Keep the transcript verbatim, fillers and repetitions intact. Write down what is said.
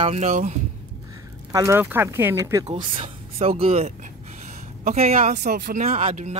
Y'all know I love cotton candy pickles. So good. Okay, y'all, so for now, I do not.